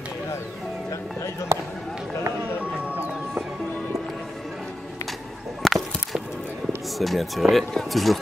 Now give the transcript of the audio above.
C'est bien tiré, toujours.